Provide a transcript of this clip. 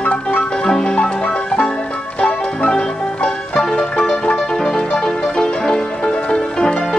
(no speech)